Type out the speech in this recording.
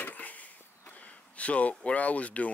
So what I was doing.